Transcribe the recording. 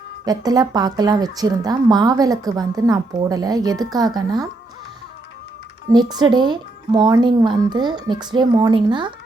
வெத்தலை பாக்கெல்லாம் வச்சுருந்தேன். மாவிளக்கு வந்து நான் போடலை. எதுக்காகனா next day morning வந்து, நெக்ஸ்ட் டே மார்னிங்னா.